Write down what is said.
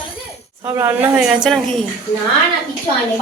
সব রান্না হয়ে গেছে নাকি? না না, কিছু হয়নি।